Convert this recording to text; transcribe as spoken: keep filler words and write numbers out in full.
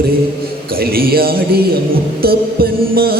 കലിയാടിയ മുത്തപ്പന്മാർ.